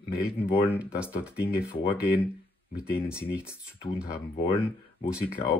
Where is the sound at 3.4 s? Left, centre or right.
Centre.